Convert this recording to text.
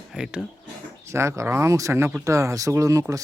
Height ಸಾಕು. ಆರಾಮಾಗಿ ಸಣ್ಣ ಪುಟ್ಟ ಹಸುಗಳನ್ನು ಕೂಡ.